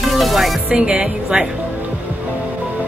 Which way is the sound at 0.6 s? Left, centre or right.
Centre.